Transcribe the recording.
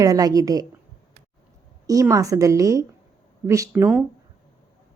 ಹೇಳಲಾಗಿದೆ. ಈ ಮಾಸದಲ್ಲಿ ವಿಷ್ಣು.